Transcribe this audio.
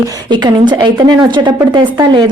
ఇక్కడ నుంచి అయితే నేను వచ్చేటప్పుడు తెస్తా, లేదు.